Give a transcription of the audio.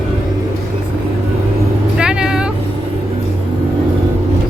Pranav.